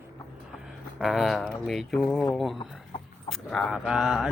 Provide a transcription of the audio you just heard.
Medyo nakaka